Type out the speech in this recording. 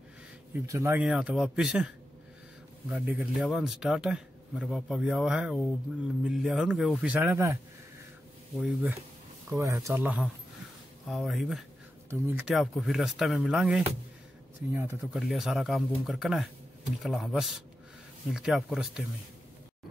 इब चलांगे यहाँ तो वापिस। गाड़ी कर लिया बंद स्टार्ट है। मेरे पापा भी आवा है, वो मिल लिया उनके ऑफिस आया था, वो इब कहे है चल हाँ आवा ही। तो मिलते हैं आपको फिर रास्ते में मिलांगे। तो यहाँ तो कर लिया सारा काम कुम करके ना निकला हाँ, बस मिलते हैं आपको रास्ते में।